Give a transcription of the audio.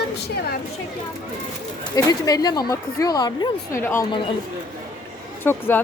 Bir şey var. Bu şekilde. Efe'cim elleme ama kızıyorlar biliyor musun öyle almanı alıp. Çok güzel.